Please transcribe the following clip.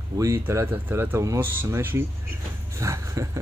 و3 3.5 ماشي.